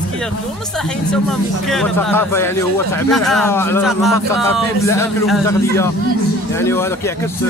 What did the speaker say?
كياكلوا المسرحيين هما. هو ثقافة، يعني هو تعبير على النمط الثقافي في الأكل وفي التغذية، يعني وهذا كيعكس.